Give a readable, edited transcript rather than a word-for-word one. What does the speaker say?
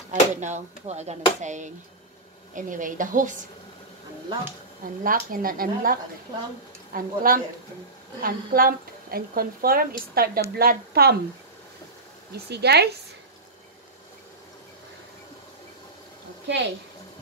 I don't know what I'm gonna say. Anyway, the hose. Unlock. Unlock and then unlock. Unclamp. Unclamp. Unclamp and confirm. Start the blood pump. You see, guys? Okay.